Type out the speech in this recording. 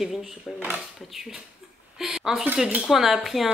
Kevin, je sais pas, il a une spatule. Ensuite, du coup, on a pris un